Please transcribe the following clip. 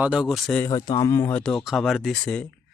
খাওয়া দাওয়া করছে, হয়তো আম্মু হয়তো খাবার দিছে।